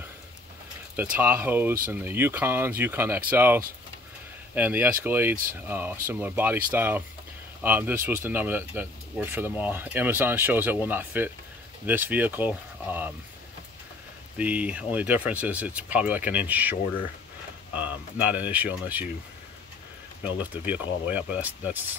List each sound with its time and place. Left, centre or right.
0.9 s speech: centre
14.4 s speech: centre
17.7 s speech: centre
20.6 s speech: centre